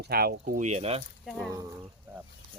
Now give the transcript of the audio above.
ชาวกุยอะนะ จ้า ครับ